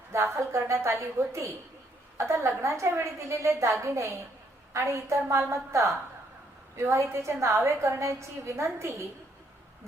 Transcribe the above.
दाखल करण्यात आली होती. आता लग्नाच्या वेळी दिलेले दागिने आणि इतर मालमत्ता विवाहितेच्या नावे करण्याची विनंती.